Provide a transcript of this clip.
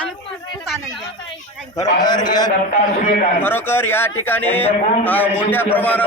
आम्ही खूप खूप आनंदी आहोत. Thank you. खरोखर या ठिकाणी मोठ्या प्रमाणावर.